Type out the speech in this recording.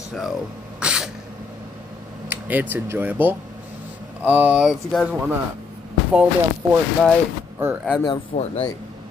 So it's enjoyable. If you guys want to follow me on Fortnite or add me on Fortnite,